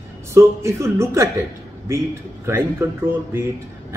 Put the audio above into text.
So if you look at it, be it crime control, be it